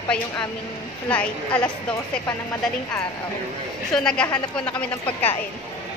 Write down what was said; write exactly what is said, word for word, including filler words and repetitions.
Pa yung aming flight, alas dose pa ng madaling araw. So naghahanap po na kami ng pagkain.